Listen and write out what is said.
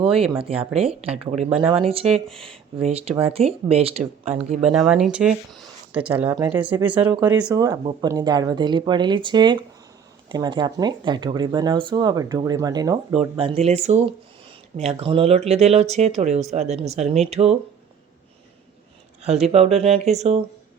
હોય એમાંથી આપણે દાળ ઢોકળી બનાવવાની છે. વેસ્ટમાંથી બેસ્ટ વાનગી બનાવવાની છે. તો ચાલો આપણે રેસીપી શરૂ કરીશું. આ બપોરની દાળ વધેલી પડેલી છે, તેમાંથી આપણે દાળ ઢોકળી બનાવશું. આપણે ઢોકળી માટેનો લોટ બાંધી લઈશું. મેં આ ઘઉંનો લોટ લીધેલો છે. થોડું એવું સ્વાદ અનુસાર મીઠું, હલ્દી પાવડર નાખીશું.